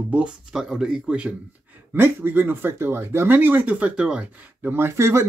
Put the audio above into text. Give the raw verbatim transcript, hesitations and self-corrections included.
Both sides of the equation. Next, we're going to factorize. There are many ways to factorize. The, my favorite